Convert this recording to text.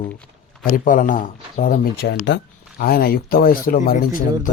పరిపాలన ప్రారంభించాడంట. ఆయన యుక్త వయస్సులో మరణించడంతో.